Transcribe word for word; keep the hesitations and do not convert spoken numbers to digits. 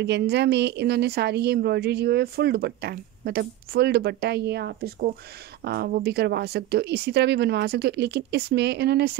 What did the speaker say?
Organza में इन्होंने सारी ये एम्ब्रॉयडरी दी हुई है, फुल दुपट्टा है, मतलब फुल दुपट्टा है ये। आप इसको आ, वो भी करवा सकते हो, इसी तरह भी बनवा सकते हो, लेकिन इसमें इन्होंने।